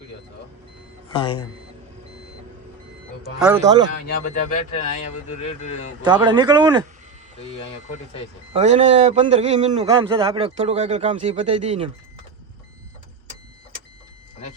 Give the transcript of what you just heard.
હા, એમ. સારું તો હાલો. અહીંયા બધા બેઠા ને અહીંયા બધું રેડ. તો આપણે નીકળવું ને? તો ઈ અહીંયા ખોટી થાય છે. હવે એને 15-20 મિનિટનું કામ છે, તો આપણે થોડુંક આગળ કામ છે એ પતાવી દઈએ ને એમ.